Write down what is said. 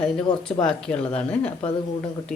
അതിന്റെ കുറച്ച് ബാക്കിയുള്ളതാണ്. അപ്പോൾ അത് കൂടെ കൂട്ടി.